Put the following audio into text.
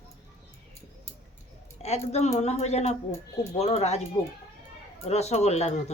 একদম মনে হবে যেন খুব বড় রাজভোগ, রসগোল্লার মতো।